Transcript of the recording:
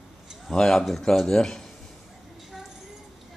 وهاي عبد القادر.